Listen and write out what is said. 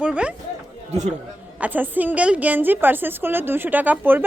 পড়বে? 200 টাকা। আচ্ছা, সিঙ্গেল গেঞ্জি পারচেস করলে 200 টাকা পড়বে।